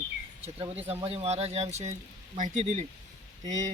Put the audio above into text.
छत्रपती संभाजी महाराज याविषयी माहिती दिली. ते.